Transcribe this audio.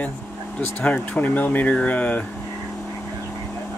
Just 120 millimeter.